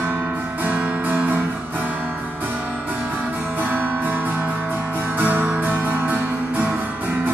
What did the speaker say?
(no speech)